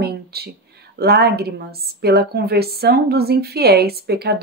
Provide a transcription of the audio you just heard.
Lágrimas pela conversão dos infiéis pecadores.